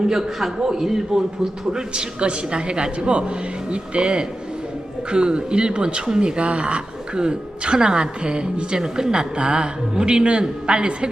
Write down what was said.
공격하고 일본 본토를 칠 것이다 해가지고 이때 그 일본 총리가 그 천황한테 이제는 끝났다. 우리는 빨리 세계.